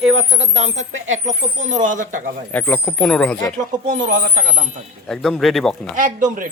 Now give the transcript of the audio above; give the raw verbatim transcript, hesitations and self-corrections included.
এই বাচ্চাটার দাম থাকবে এক লক্ষ পনেরো হাজার টাকা ভাই। এক লক্ষ পনেরো হাজার। এক লক্ষ পনেরো হাজার টাকা দাম থাকবে। একদম রেডি বকনা। একদম রেডি।